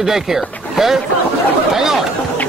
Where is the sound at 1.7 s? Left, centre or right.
Centre.